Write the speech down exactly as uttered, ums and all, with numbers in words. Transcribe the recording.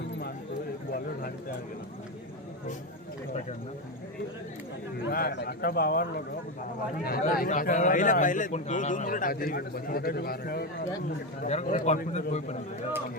मानतो, एक बॉलर भारी तयार केला. नाही, आता बावारलो. पहिले पहिले दोन दोन जरा कॉन्फिडन्स होईपर्यंत.